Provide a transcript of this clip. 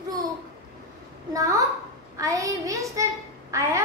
Book. Now I wish that I have.